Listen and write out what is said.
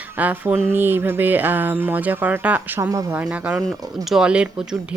Phone নিয়ে এইভাবে মজা করাটা সম্ভব হয় না, কারণ জলের প্রচুর ঢেউ।